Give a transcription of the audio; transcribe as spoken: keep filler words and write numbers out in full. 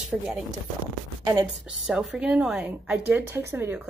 Forgetting to film, and it's so freaking annoying. I did take some video clips.